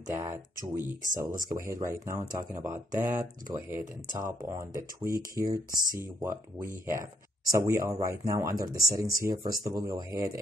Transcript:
that tweak. So let's go ahead right now and talking about that. Go ahead and tap on the tweak here to see what we have. So we are right now under the settings here. First of all, go ahead.